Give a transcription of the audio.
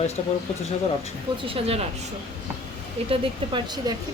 প্রাইসটা পড়বে 25,800। 25,800। এটা দেখতে পাচ্ছি, দেখেন।